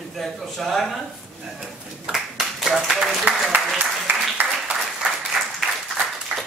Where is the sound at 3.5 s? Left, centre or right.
Right.